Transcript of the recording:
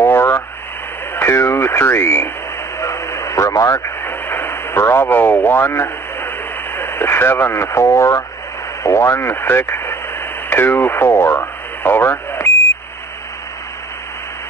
4, 2, 3. Remarks, Bravo 1, 7, 4, 1, 6, 2, 4. Over.